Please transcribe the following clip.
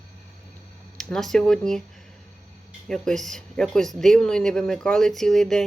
У нас сьогодні якось дивно і не вимикали цілий день.